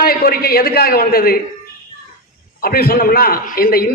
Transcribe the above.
கோரிக்கை எதுக்காக வந்தது அப்படின்னு சொன்னோம்னா, இந்த